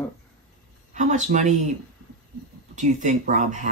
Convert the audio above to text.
How much money do you think Rob had?